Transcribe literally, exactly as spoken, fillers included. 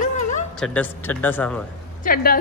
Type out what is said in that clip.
चड्डा चड्डा साहब है। चड्डा।